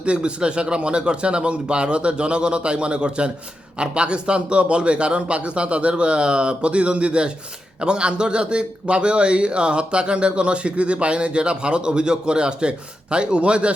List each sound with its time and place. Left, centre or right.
0.0 s a man's voice: right